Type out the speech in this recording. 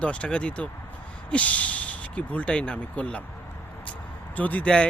10 টাকা দিত, ইস কি ভুলটাই না আমি করলাম। যদি দেয়।